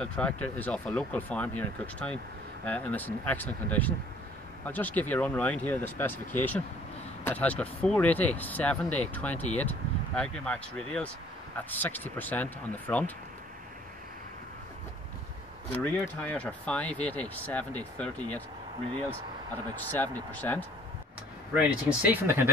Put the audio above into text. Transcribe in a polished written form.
The tractor is off a local farm here in Cookstown and it's in excellent condition. I'll just give you a run round here of the specification. It has got 480, 70, 28 Agrimax radials at 60% on the front. The rear tyres are 580, 70, 38 radials at about 70%. Right, as you can see from the condition.